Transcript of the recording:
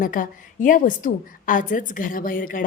नका. या वस्तू आजच घराबाहेर काढा.